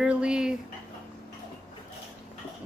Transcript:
Literally.